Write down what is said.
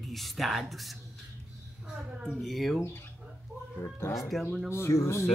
De estados. E eu, nós estamos no Silvio.